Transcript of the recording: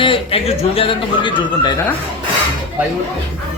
একটু ঝোল দেওয়া দেন তো, মুরগির ঝোল কোনটা এটা না? ভাই।